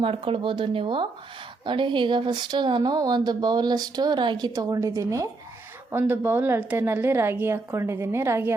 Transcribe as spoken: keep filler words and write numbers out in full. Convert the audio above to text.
ಮಾಡ್ಕೊಳ್ಬೋದು ನೀವು. ನೋಡಿ, ಈಗ ಫಸ್ಟು ನಾನು ಒಂದು ಬೌಲಷ್ಟು ರಾಗಿ ತೊಗೊಂಡಿದ್ದೀನಿ. ಒಂದು ಬೌಲ್ ಅಳತೆಯಲ್ಲಿ ರಾಗಿ ಹಾಕ್ಕೊಂಡಿದ್ದೀನಿ. ರಾಗಿ.